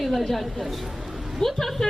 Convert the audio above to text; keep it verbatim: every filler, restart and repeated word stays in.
Sayılacaktır. Bu tasarı.